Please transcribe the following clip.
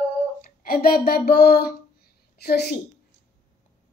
So see.